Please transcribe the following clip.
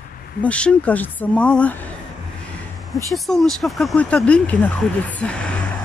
Машин, кажется, мало. Вообще солнышко в какой-то дымке находится.